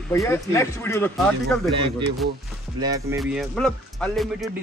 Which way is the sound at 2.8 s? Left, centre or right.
Centre.